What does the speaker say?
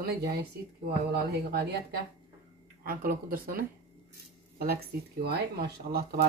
Chia seedki waaye, walaalahayga qaaliyaadka. Waxaan kaloo ku darsanay flax seedki waaye, maasha Allah.